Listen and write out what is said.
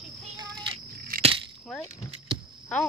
She pee on it? What? I don't.